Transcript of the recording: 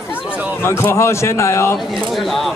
我们口号先来哦。